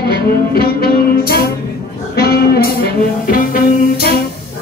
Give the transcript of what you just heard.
(no speech)